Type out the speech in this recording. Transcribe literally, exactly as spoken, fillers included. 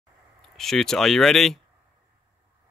Shooter, are you ready?